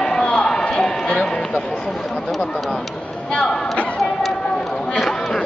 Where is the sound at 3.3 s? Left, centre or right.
Centre.